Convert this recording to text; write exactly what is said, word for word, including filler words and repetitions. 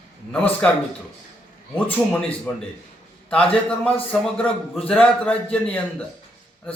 નમસ્કાર મિત્રો, હું છું મનીષ ભંડેરી. તાજેતરમાં સમગ્ર ગુજરાત રાજ્યની અંદર અને